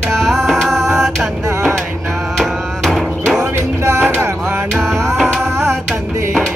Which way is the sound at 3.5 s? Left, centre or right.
Right.